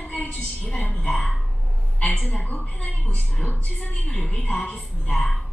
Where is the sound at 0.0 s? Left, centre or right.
Left.